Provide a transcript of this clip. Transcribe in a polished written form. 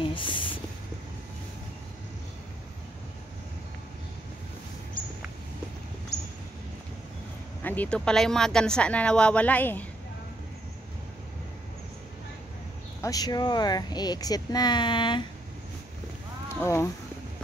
Yes. Andito pala yung mga gansa na nawawala eh. Oh sure, i-exit na. Oh.